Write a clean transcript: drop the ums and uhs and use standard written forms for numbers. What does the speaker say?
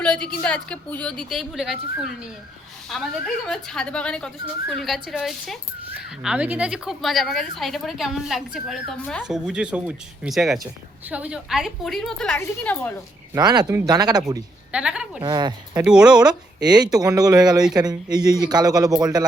হয়েছে, কিন্তু আজকে পুজো দিতেই ভুলে গেছি ফুল নিয়ে। আমাদের তো তোমার ছাদ বাগানে কত সুন্দর ফুল গাছ রয়েছে। আমি কিন্তু আজকে খুব মজা। আমার কাছে শাড়িটা পরে কেমন লাগছে বলো তোমরা? সবুজে সবুজ মিশে গেছে। সবুজ, আরে পরীর মতো লাগছে কিনা বলো? না না, তুমি দানা কাটা পড়ি। ডানা কাটা পরি। হ্যাঁ, একটু ওড়ো ওড়ো। এই তো গন্ডগোল হয়ে গেল এইখানেই। এই যে কালো কালো বগলটা।